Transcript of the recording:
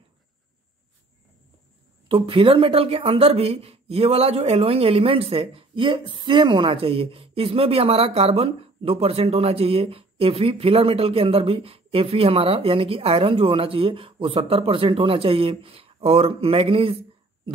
तो filler metal के अंदर भी ये वाला जो एलोइंग एलिमेंट्स है ये सेम होना चाहिए। इसमें भी हमारा कार्बन 2% होना चाहिए। एफी फिलर मेटल के अंदर भी एफी हमारा यानी कि आयरन जो होना चाहिए वो 70% होना चाहिए, और मैग्नीज